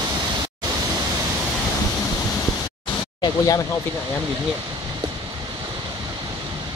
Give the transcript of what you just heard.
แค่กูย้ายมันเข้าออฟฟิศอะย้ายมันอยู่ที่เนี่ย